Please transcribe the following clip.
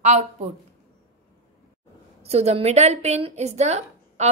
Output. So the middle pin is the